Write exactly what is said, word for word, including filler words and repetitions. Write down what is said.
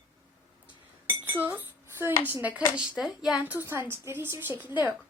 Tuz suyun içinde karıştı. Yani tuz tanecikleri hiçbir şekilde yok.